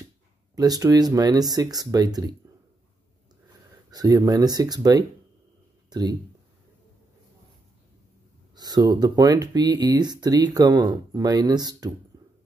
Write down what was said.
plus 2 is minus 6 by 3. So here minus 6 by 3. So the point P is 3 comma minus 2.